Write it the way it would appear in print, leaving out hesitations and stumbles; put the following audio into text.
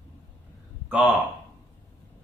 ก็